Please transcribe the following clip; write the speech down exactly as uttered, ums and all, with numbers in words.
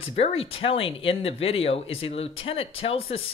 It's very telling in the video is a lieutenant tells the